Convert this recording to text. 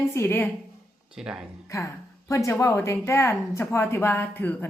งซี่เด้ เสียดาย ค่ะ เพิ่นจะเว้าตั้งแต่อันเฉพาะที่ว่าถือ